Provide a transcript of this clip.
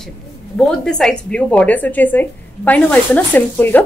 Both the sides blue borders వచ్చేసాయి. పైన వైపున సింపుల్ గా.